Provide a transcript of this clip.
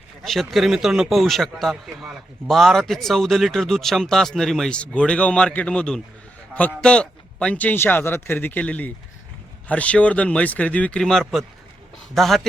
शेतकरी मित्रांनो, पाहू शकता, 12 ते 14 लिटर दूध क्षमता असणारी म्हैस घोडेगाव मार्केटमधून फक्त 85,000त खरेदी केलेली. हर्षवर्धन म्हैस खरेदी विक्रीमार्फत 10 ते